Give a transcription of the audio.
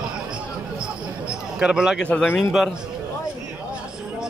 Karbala के सरज़मीन पर।